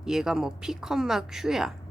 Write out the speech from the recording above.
얘가 뭐 P, Q야.